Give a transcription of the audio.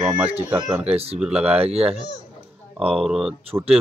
गौमांस टीकाकरण का शिविर लगाया गया है और छूटे।